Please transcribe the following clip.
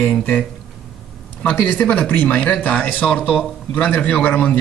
Ma Estepa da prima in realtà è sorto durante la prima guerra mondiale.